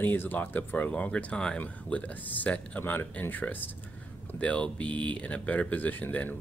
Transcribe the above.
Money is locked up for a longer time with a set amount of interest, they'll be in a better position than